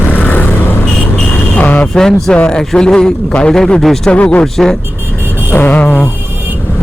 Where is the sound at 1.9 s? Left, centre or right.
Centre.